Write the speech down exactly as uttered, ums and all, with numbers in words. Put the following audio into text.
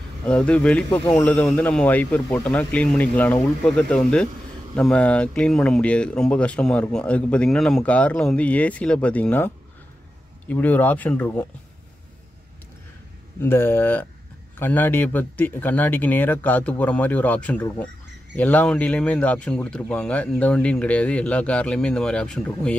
அதாவது வெளிப்பக்கம் உள்ளதை வந்து நம்ம வைப்பர் போட்டோன்னா க்ளீன் பண்ணிக்கலாம். ஆனால் உள்பக்கத்தை வந்து நம்ம க்ளீன் பண்ண முடியாது, ரொம்ப கஷ்டமாக இருக்கும். அதுக்கு பார்த்திங்கன்னா நம்ம காரில் வந்து ஏசியில் பார்த்திங்கன்னா இப்படி ஒரு ஆப்ஷன் இருக்கும். இந்த கண்ணாடியை பற்றி கண்ணாடிக்கு நேராக காற்று போகிற மாதிரி ஒரு ஆப்ஷன் இருக்கும். எல்லா வண்டியிலையுமே இந்த ஆப்ஷன் கொடுத்துருப்பாங்க, இந்த வண்டின்னு கிடையாது, எல்லா கார்லேயுமே இந்த மாதிரி ஆப்ஷன் இருக்கும்.